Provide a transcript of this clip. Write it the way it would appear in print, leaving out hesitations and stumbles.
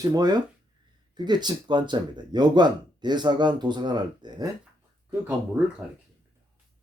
뭐예요? 그게 집관자입니다. 여관, 대사관, 도서관 할 때 그 건물을 가리킵니다.